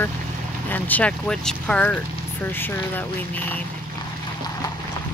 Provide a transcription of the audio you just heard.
And check which part for sure that we need.